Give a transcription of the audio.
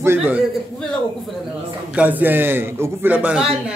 Kasi okufela bana.